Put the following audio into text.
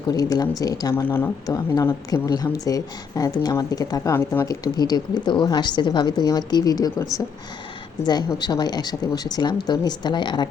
করিয়ে দিলাম যে এটা আমার ননদ। তো আমি ননদকে বললাম যে তুমি আমার দিকে তাকাও, আমি তোমাকে একটু ভিডিও করি। তো ও হাসছে যে ভাবি তুমি আমার কী ভিডিও করছো। যাই হোক, সবাই একসাথে বসেছিলাম। তো নিচতলায় আর এক